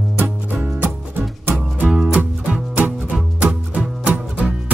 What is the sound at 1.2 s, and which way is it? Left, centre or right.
Music, right.